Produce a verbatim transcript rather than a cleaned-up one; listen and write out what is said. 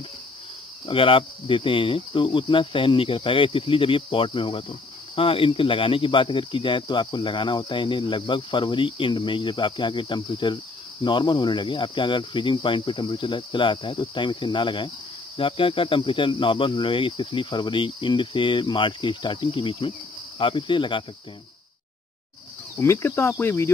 अगर आप देते हैं तो उतना सहन नहीं कर पाएगा, स्पेशली जब ये पॉट में होगा तो। हाँ, इनके लगाने की बात अगर की जाए तो आपको लगाना होता है इन्हें लगभग फरवरी एंड में, जब आपके यहाँ के टेम्परेचर नॉर्मल होने लगे। आपके यहाँ अगर फ्रीजिंग पॉइंट पे टेम्परेचर चला आता है तो उस टाइम इसे ना लगाएं। जब आपके यहाँ का टेम्परेचर नॉर्मल होने लगे, स्पेशली फरवरी एंड से मार्च के स्टार्टिंग के बीच में, आप इसे लगा सकते हैं। उम्मीद करता हूँ आपको ये वीडियो।